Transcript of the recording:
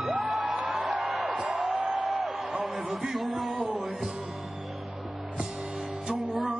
I'll never be royal. Don't run.